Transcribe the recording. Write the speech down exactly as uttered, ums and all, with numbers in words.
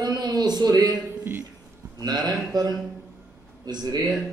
Also rare. Narayan Paran is rare.